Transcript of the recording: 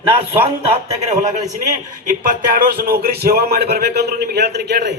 ನಾ ಸ್ವಂತ 10 ಎಕರೆ ಹೊಲ ಗಳಿಸಿನಿ. 22 ವರ್ಷ ನೌಕರಿ ಸೇವಾ ಮಾಡಿ ಬರ್ಬೇಕಂದ್ರು ನಿಮ್ಗೆ ಹೇಳ್ತೀನಿ ಕೇಳ್ರಿ.